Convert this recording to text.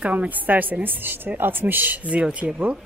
Almak isterseniz işte 60 zlotiye bu.